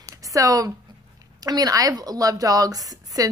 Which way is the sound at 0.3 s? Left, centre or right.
Right.